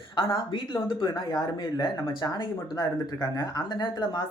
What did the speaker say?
ஆனா வீட்ல வந்து பார்த்தீங்கன்னா யாருமே இல்ல. நம்ம ஜானகி மட்டும் தான் இருந்துட்டு இருக்காங்க. அந்த நேரத்துல.